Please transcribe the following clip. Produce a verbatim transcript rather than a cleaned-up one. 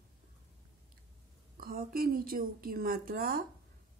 घ के नीचे ऊ की मात्रा।